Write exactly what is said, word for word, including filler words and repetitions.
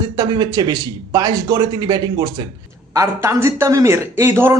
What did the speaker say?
তামিমের চেয়ে বেশি। বাইশ গড়ে তিনি ব্যাটিং করছেন। আর তানজিদ তামিমের এই ধরনের।